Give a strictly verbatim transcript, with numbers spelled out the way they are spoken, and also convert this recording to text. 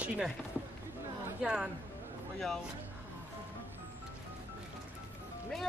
Machine. Oh, Jaan. Voor jou. Meer.